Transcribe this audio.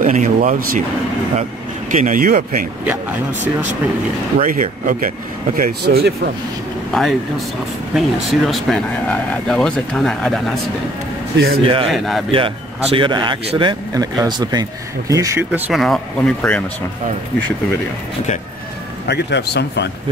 And he loves you. Okay, now you have pain. Yeah, I have serious pain here. Right here. Okay. Okay, so... Where's it from? I just have pain, serious pain. There was a time I had an accident. Yeah. So you had an accident and it caused the pain. Okay. Can you shoot this one out? Let me pray on this one. Right. You shoot the video. Okay. I get to have some fun.